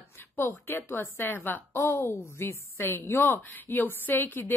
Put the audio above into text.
Porque tua serva ouve, Senhor. E eu sei que